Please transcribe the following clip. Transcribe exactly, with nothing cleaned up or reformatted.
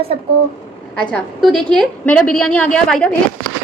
सबको। अच्छा, तो देखिए मेरा बिरयानी आ गया। By the way.